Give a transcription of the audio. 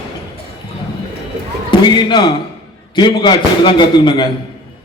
பொய்னா திமுக ஆட்சியில் தான் கற்றுக்கணுங்க.